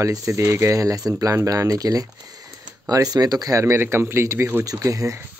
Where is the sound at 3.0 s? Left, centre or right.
Right.